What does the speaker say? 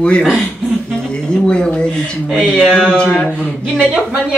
Wuoyo. Iwuoyo awuoya gi chiemo. Eyo. Chiemo biro Gin e jok manie.